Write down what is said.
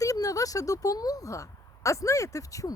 Потрібна ваша допомога. А знаєте в чому?